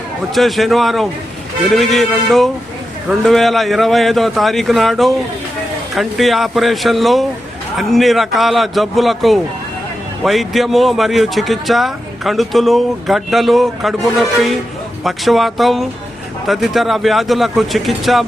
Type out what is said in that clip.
వచ్చే శనివారం 8/2/2025 తారీఖు నాడు కంటి ఆపరేషన్లు, అన్ని రకాల జబ్బులకు వైద్యము మరియు చికిత్స, కణుతులు, గడ్డలు, కడుపు నొప్పి, పక్షవాతం తదితర వ్యాధులకు చికిత్స.